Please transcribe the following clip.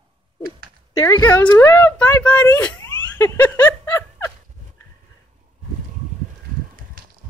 There he goes. Woo! Bye, buddy.